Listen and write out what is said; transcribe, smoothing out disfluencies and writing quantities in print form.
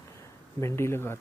भिंडी लगाते।